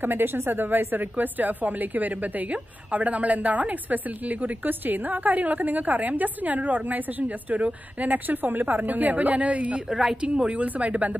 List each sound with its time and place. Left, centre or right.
0.0 s a woman's voice: right
9.8 s a woman's voice: centre; by 11.1 s right